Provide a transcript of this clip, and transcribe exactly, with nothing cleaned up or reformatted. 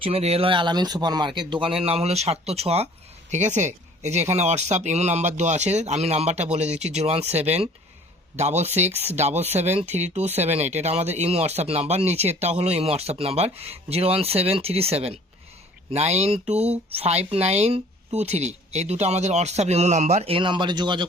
পশ্চিমের রেলওয়ে আলামিন super market, দোকানের নাম হলো সাত্য ছোঁয়া, ঠিক আছে? এই যে এখানে WhatsApp imo number দেওয়া আছে, আমি নাম্বারটা বলে দিচ্ছি, zero one seven double six double seven three two seven eight. এটা আমাদের imo WhatsApp number. নিচেরটা হলো imo WhatsApp number zero one seven three seven nine two five nine two three. এই দুটো আমাদের WhatsApp imo number. এই নাম্বারে যোগাযোগ।